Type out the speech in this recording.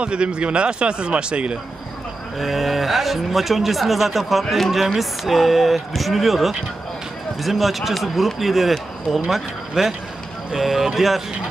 Dediğimiz gibi neler söylersiniz maçla ilgili? Şimdi maç öncesinde zaten farklı yeneceğimiz düşünülüyordu. Bizim de açıkçası grup lideri olmak ve diğer